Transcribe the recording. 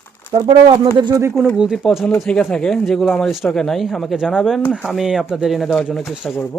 তারপরেও আপনাদের যদি কোনো গুলতি পছন্দ থেকে থাকে যেগুলো আমার স্টকে নাই, আমাকে জানাবেন, আমি আপনাদের এনে দেওয়ার জন্য চেষ্টা করব।